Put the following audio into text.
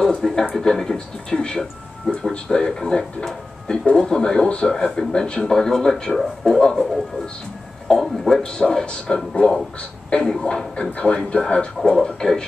As the academic institution with which they are connected. The author may also have been mentioned by your lecturer or other authors. On websites and blogs, anyone can claim to have qualifications.